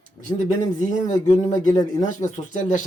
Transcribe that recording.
Şimdi benim zihin ve gönlüme gelen inanç ve sosyal yaşam.